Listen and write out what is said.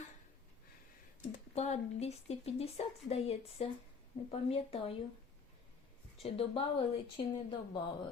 2 250, здається, не пам'ятаю, чи добавили, чи не добавили.